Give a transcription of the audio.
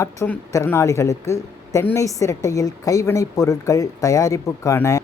மாற்றும் திறனாளிகளுக்கு தென்னை சிரட்டையில் கைவினைப் பொருட்கள் தயாரிப்புக்கான.